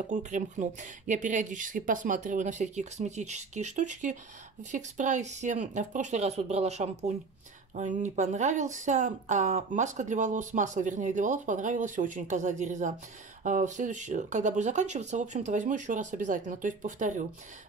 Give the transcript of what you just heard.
Такую крем-хну. Я периодически посматриваю на всякие косметические штучки в фикс-прайсе. В прошлый раз вот брала шампунь, не понравился, а маска для волос, масло, вернее, для волос понравилось очень, коза дереза. В следующий, когда будет заканчиваться, в общем-то, возьму еще раз обязательно, то есть повторю.